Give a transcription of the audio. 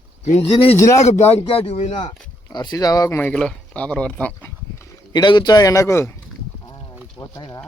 పింఛని ఇచ్చినాక బ్యాంక్ కాటికి పోయినా. అర్షి చావాకు మైకిలో పాపర పడతాం. ఇడ కూర్చో ఎండకు. పోతాయిరా.